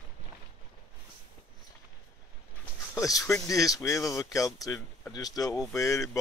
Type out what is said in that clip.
Well, it's windiest wave ever camped in. I just don't will be in it.